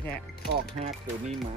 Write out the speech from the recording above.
ແທ້ ອອກຮາກໂຕນີ້ມາ.